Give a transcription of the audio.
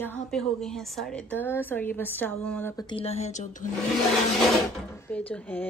यहाँ पे हो गए हैं 10:30 और ये बस चावलों वाला पतीला है जो धुलने वाला है। यहाँ पे जो है।